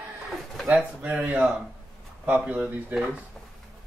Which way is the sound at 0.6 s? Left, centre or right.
Centre.